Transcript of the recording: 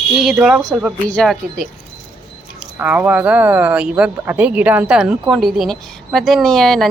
ಈಗ ಇದ್ರೊಳಗೆ ಸ್ವಲ್ಪ ಬೀಜ ಹಾಕಿದ್ದೆ ಆವಾಗ, ಇವಾಗ ಅದೇ ಗಿಡ ಅಂತ ಅಂದ್ಕೊಂಡಿದ್ದೀನಿ. ಮತ್ತು ನನ್ನ.